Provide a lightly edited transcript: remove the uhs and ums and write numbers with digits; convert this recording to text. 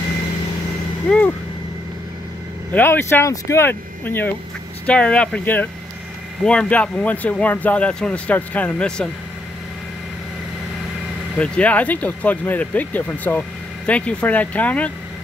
Woo! It always sounds good when you start it up and get it warmed up, and once it warms out, that's when it starts kind of missing. But yeah, I think those plugs made a big difference. So thank you for that comment.